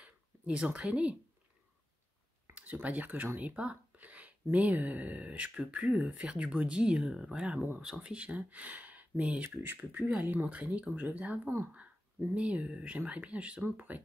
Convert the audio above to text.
Les entraîner. Ça veut pas dire que j'en ai pas. Mais je peux plus faire du body, voilà, bon, on s'en fiche, hein. Mais je peux plus aller m'entraîner comme je faisais avant. Mais j'aimerais bien justement pour être